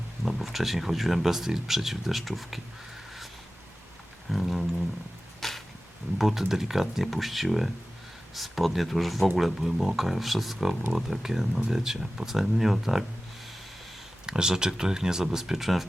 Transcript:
No bo wcześniej chodziłem bez tej przeciwdeszczówki. Buty delikatnie puściły, spodnie to już w ogóle były mokre, wszystko było takie, no wiecie, po całym dniu, tak? Rzeczy, których nie zabezpieczyłem w